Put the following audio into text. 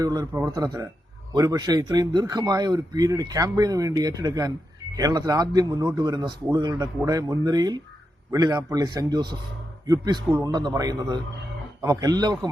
ഒരു പ്രവർത്തനത്തിന് ഒരുപക്ഷെ ഇത്രയും ദീർഘമായ ഒരു പീരീഡ് ക്യാമ്പയിന് വേണ്ടി ഏറ്റെടുക്കാൻ കേരളത്തിൽ ആദ്യം മുന്നോട്ട് വരുന്ന സ്കൂളുകളുടെ കൂടെ മുൻനിരയിൽ Vellilappally saint Joseph UP school ഉണ്ടെന്ന് പറയുന്നത് നമുക്കെല്ലാവർക്കും.